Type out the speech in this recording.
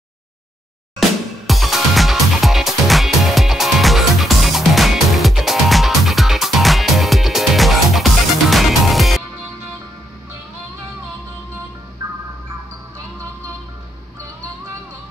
(no speech)